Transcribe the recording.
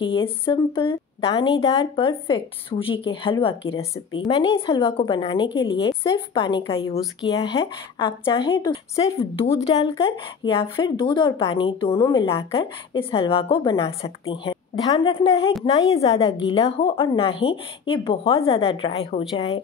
ये सिंपल दानेदार परफेक्ट सूजी के हलवा की रेसिपी। मैंने इस हलवा को बनाने के लिए सिर्फ पानी का यूज़ किया है। आप चाहें तो सिर्फ दूध डालकर या फिर दूध और पानी दोनों मिलाकर इस हलवा को बना सकती हैं। ध्यान रखना है ना ये ज़्यादा गीला हो और ना ही ये बहुत ज़्यादा ड्राई हो जाए।